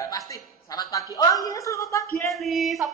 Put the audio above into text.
Pasti selamat pagi. Oh iya, selamat pagi Eli.